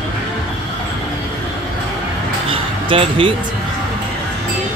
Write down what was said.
Dead heat.